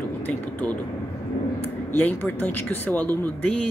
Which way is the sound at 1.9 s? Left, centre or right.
Left.